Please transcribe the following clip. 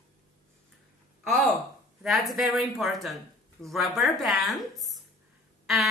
Oh, that's very important. Rubber bands.